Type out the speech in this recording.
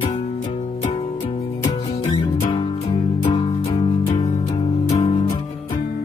(no speech)